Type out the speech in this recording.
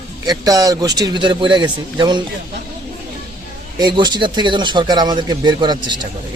একটা গোষ্ঠীর ভিতরে পড়ে গেছি, যেমন এই গোষ্ঠীটার থেকে যেন সরকার আমাদেরকে বের করার চেষ্টা করে।